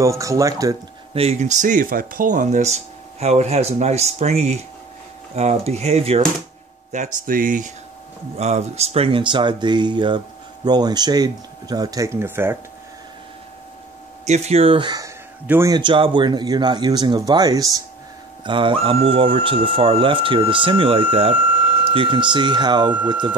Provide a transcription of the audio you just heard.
Will collect it. Now you can see if I pull on this how it has a nice springy behavior. That's the spring inside the rolling shade taking effect. If you're doing a job where you're not using a vise, I'll move over to the far left here to simulate that. You can see how with the